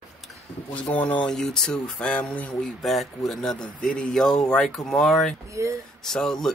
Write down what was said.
What's going on, YouTube family? We back with another video, right, Khamari? Yeah. So look,